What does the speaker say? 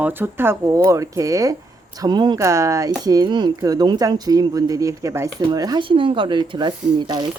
좋다고 이렇게 전문가이신 그 농장 주인분들이 그렇게 말씀을 하시는 거를 들었습니다. 그래서.